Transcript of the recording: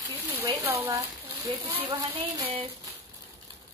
Excuse me, wait, Lola. We have to see what her name is.